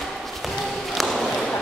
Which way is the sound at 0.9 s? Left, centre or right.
Centre.